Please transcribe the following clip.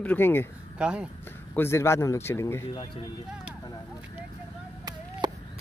रुकेंगे। कहाँ है? कुछ देर बाद हम लोग चलेंगे। चलेंगे।